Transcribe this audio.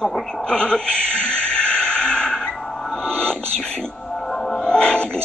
Il suffit. Il est